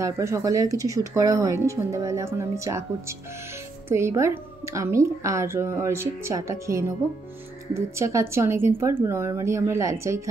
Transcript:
তারপর সকালে আর কিছু শ্যুট করা হয়নি, সন্ধ্যাবেলা এখন আমি চা করছি। তো এইবার আমি আর অরিজিৎ চাটা খেয়ে নেবো। দুধ চা খাচ্ছি অনেকদিন পর, নর্মালি আমরা লাল চাই খাই।